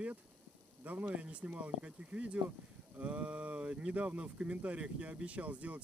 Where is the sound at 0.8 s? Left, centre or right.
Right.